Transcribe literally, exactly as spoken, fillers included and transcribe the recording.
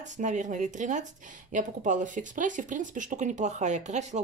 Наверное, или тринадцать. Я покупала в Фикс-прайсе. В принципе, штука неплохая. Красила.